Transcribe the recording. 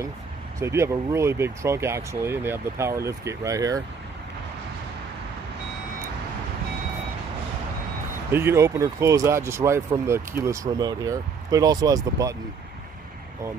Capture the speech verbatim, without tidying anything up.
So they do have a really big trunk actually, and they have the power lift gate right here. You can open or close that just right from the keyless remote here, but it also has the button on.